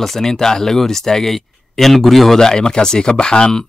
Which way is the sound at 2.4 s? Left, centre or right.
Centre.